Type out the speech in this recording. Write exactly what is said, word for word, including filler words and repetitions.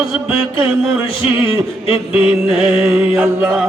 বুঝবে কে মুর্শিদ বিনে আল্লাহ।